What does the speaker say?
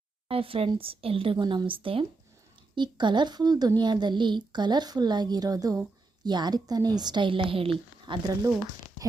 Hi friends, ಎಲ್ರಿಗೂ ನಮಸ್ತೆ. ಈ ಕಲರ್ಫುಲ್ ದುನಿಯಾದಲ್ಲಿ ಕಲರ್ಫುಲ್ಲಾಗಿರೋದು ಯಾರಿಗೆ ತಾನೇ ಇಷ್ಟ ಇಲ್ಲ ಹೇಳಿ? ಅದರಲ್ಲೂ.